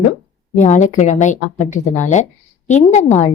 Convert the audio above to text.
வியாழக்கிழமை அப்படின்றதுனால இந்த நாள்.